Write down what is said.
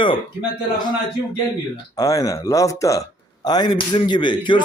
Yok. Kime telefon açıyorum gelmiyorlar. Aynen. Lafta. Aynı bizim gibi.